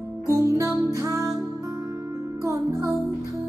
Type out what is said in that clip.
Cùng năm tháng còn ấu thơ.